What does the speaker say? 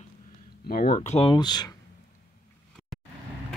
My work clothes.